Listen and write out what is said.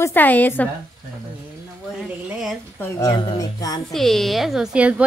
Gusta eso. Sí, no voy a la iglesia, estoy viendo mi canto. Sí, eso sí es bueno.